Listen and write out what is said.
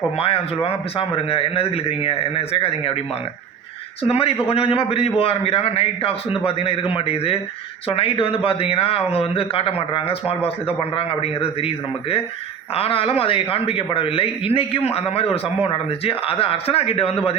இப்போ மாயான்னு சொல்லுவாங்க, பேசாமல் இருங்க, என்ன எதுக்கு இழுக்கிறீங்க, என்ன சேர்க்காதீங்க அப்படிம்பாங்க. ஸோ இந்த மாதிரி இப்போ கொஞ்சம் கொஞ்சமாக பிரிஞ்சு போக ஆரம்பிக்கிறாங்க. நைட் டாக்ஸ் வந்து பார்த்தீங்கன்னா இருக்க மாட்டேங்குது. ஸோ நைட்டு வந்து பார்த்தீங்கன்னா அவங்க வந்து காட்ட மாட்டுறாங்க, ஸ்மால் பாஸ்ல ஏதோ பண்ணுறாங்க அப்படிங்கிறது தெரியுது நமக்கு. ஆனாலும் அதை காண்பிக்கப்படவில்லை. இன்றைக்கும் அந்த மாதிரி ஒரு சம்பவம் நடந்துச்சு. அதை அர்ச்சனா கிட்ட வந்து பார்த்தீங்கன்னா.